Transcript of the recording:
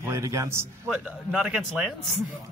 Played against. What? Not against lands?